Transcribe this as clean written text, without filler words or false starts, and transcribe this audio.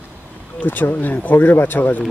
그쵸. 예, 거기를 맞춰가지고.